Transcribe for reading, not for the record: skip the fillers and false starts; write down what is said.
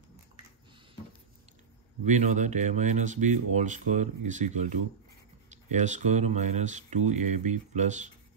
We know that a minus b whole square is equal to a square minus 2ab plus